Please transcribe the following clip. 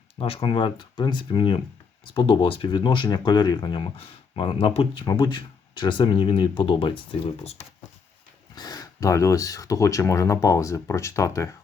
Наш конверт. В принципі, мені сподобалось співвідношення кольорів на ньому. Мабуть, через це мені він і подобається, цей випуск. Далі, ось, хто хоче, може на паузі прочитати.